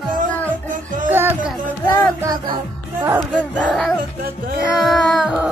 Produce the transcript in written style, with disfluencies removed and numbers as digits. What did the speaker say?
Go, go, go, go, go, go, go, go, go, go, go.